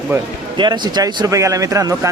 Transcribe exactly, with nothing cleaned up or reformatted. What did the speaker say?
बरं, तेराशे चाळीस रुपये गेला मित्रांनो.